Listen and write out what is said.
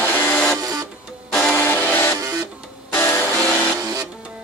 (no speech)